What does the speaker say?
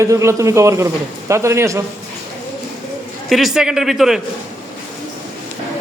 এগুলো তুমি কভার করে পড়ো, তাড়াতাড়ি নিয়ে আসো 30 সেকেন্ডের ভিতরে।